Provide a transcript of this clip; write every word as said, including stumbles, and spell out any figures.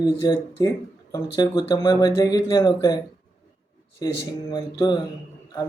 विचारते, तुमच्या कुटुंबामध्ये किती लोक आहे? शेरसिंग म्हणतो.